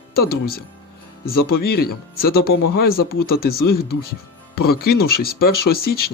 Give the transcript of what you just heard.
Та друзям. За повір'ям, це допомагає заплутати злих духів. Прокинувшись 1 січня,